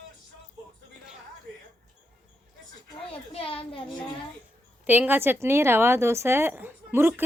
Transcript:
எப்படி விளாண்டு தெரியல. தேங்காய் சட்னி, ரவா தோசை, முறுக்கு.